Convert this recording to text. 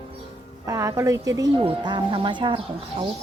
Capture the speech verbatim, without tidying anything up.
ปลาก็เลยจะได้อยู่ตามธรรมชาติของเขา